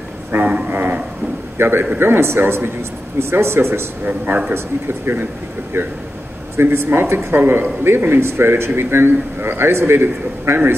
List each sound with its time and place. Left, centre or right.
0.3 s a sound: right
1.6 s a man's voice: right
4.0 s a man's voice: right
4.8 s speech: right
6.5 s a man's voice: right